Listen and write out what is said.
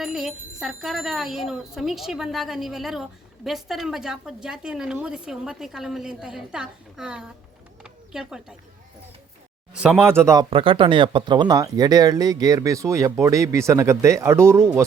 ಅಲ್ಲಿ ಸರ್ಕಾರದ ಏನು ಸಮೀಕ್ಷೆ ಬಂದಾಗ ನೀವೆಲ್ಲರೂ ಬೆಸ್ತರೆಂಬ ಜಾತಿಯನ್ನು ನಮೂದಿಸಿ 9ನೇ ಕಾಲಮಲ್ಲಿ ಅಂತ ಹೇಳ್ತಾ ಕೇಳ್ಕೊಳ್ತಾ ಇದ್ದೀವಿ. ಸಮಾಜದ ಪ್ರಕಟಣೆಯ ಪತ್ರವನ್ನು ಎಡೆಹಳ್ಳಿ, ಗೇರ್ಬೀಸು, ಹೆಬ್ಬೋಡಿ, ಬೀಸನಗದ್ದೆ, ಅಡೂರು.